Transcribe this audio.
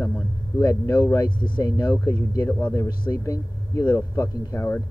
Someone who had no rights to say no because you did it while they were sleeping? You little fucking coward.